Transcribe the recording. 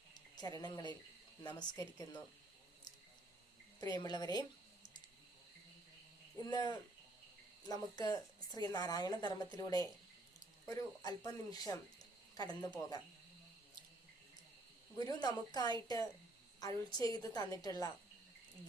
ചരണങ്ങളിൽ നമസ്കരിക്കുന്നു. പ്രിയമുള്ളവരെ, ഇന്ന് നമുക്ക് ശ്രീനാരായണ ധർമ്മത്തിലൂടെ ഒരു അല്പനിമിഷം കടന്നു പോകാം. ഗുരു നമുക്കായിട്ട് അരുൾ ചെയ്ത് തന്നിട്ടുള്ള